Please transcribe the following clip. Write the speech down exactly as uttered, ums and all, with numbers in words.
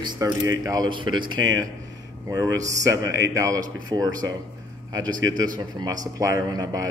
thirty-eight dollars for this can, where it was seven, eight dollars before. So I just get this one from my supplier when I buy.